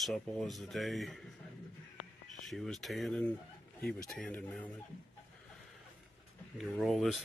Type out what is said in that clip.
Supple as the day she was tandem, he was tandem mounted. You can roll this